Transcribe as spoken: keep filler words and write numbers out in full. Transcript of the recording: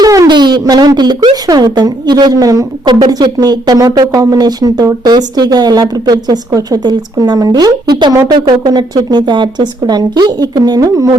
Hello అండి, మన వంటిల్లుకు స్వాగతం. ఈరోజు మనం కొబ్బరి చట్నీ టమోటో కాంబినేషన్ తో టేస్టీగా ఎలా ప్రిపేర్ చేసుకోవచ్చో తెలుసుకుందామండి. ఈ టమోటో కోకోనట్ చట్నీ తయారు చేసుకోవడానికి ఇక్కడ నేను మూడు.